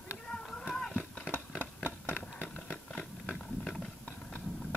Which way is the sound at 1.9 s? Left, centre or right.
Left.